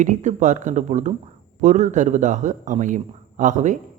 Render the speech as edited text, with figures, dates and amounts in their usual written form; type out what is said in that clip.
பிரித்து பார்க்கின்ற பொழுதும் பொருள் தருவதாக அமையும். ஆகவே